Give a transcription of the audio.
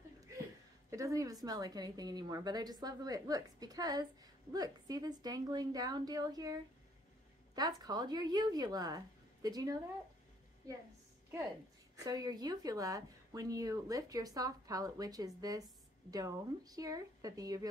It doesn't even smell like anything anymore, but I just love the way it looks because, look, see this dangling down deal here? That's called your uvula. Did you know that? Yes. Good. So your uvula, when you lift your soft palate, which is this dome here that the uvula